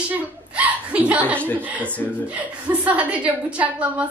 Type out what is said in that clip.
Yani 5 dakika sürdü. Sadece bıçaklama.